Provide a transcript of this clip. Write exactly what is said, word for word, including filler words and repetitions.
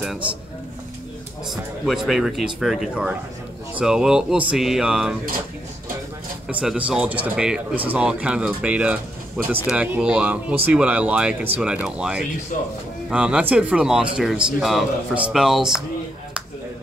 Sense. Which Baby Ricky is a very good card. So we'll we'll see. Um, I said this is all just a beta. This is all kind of a beta with this deck. We'll uh, we'll see what I like and see what I don't like. Um, that's it for the monsters. Um, for spells.